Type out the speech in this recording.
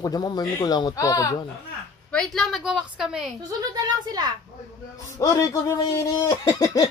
Ko dyan, mamaya may kulangot po ako dyan. Wait lang, nagwawax kami. Susunod na lang sila. Oh, Rico, may mainit!